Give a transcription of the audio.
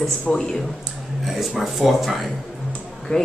This for you? It's my fourth time. Great.